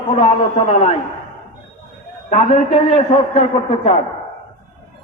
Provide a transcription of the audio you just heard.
কোনো আলোচনা নাই। তাদেরকে নিয়ে সংস্কার করতে চান।